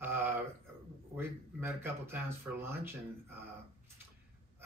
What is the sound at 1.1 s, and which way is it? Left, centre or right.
Speech, centre.